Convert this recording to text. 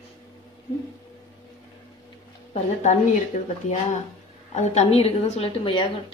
பாருங்க, தண்ணி இருக்குது பார்த்தியா? அது தண்ணி இருக்குதுன்னு சொல்லிட்டு நம்ம ஏகப்பட்ட.